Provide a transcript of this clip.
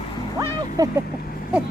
ว้าย